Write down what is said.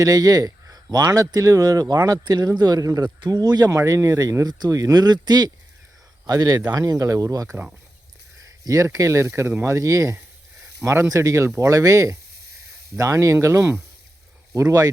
இலேயே வானத்திலிருந்து வருகின்ற தூய மழைநீரை நிறுத்தி அதிலே தானியங்களை உருவாக்குறான். இயற்கையில் இருக்கிறது மாதிரியே மரம் செடிகள் போலவே தானியங்களும் உருவாகி.